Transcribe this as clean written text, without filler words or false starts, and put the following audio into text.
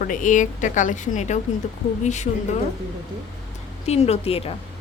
এই একটা কালেকশন, এটাও কিন্তু খুবই সুন্দর। 3 রতি এটা।